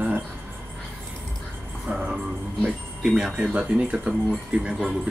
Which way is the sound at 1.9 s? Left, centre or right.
Centre.